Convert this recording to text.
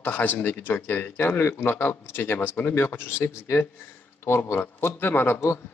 Hajmdagi joy kerak ekan, unaqa burchak emas. Buni bu yoqqa tushirsak bizga to'g'ri bo'ladi. Xuddi mana bu.